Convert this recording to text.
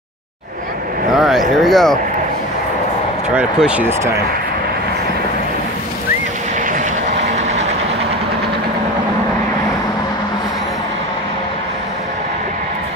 All right, here we go. Try to push you this time.